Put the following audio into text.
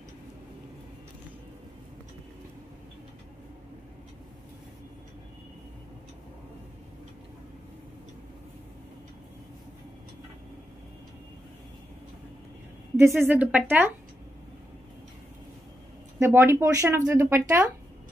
This is the dupatta, the body portion of the dupatta.